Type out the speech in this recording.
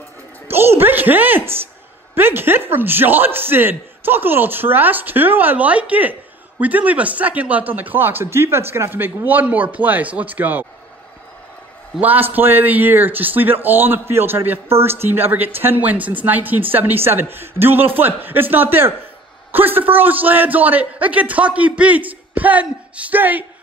Oh, big hit! Big hit from Johnson. Talk a little trash, too. I like it. We did leave a second left on the clock, so defense is going to have to make one more play, so let's go. Last play of the year. Just leave it all on the field. Try to be the first team to ever get 10 wins since 1977. Do a little flip. It's not there. Christopher Ost lands on it, and Kentucky beats Penn State.